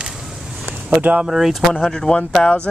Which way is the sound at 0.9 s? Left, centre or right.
Centre.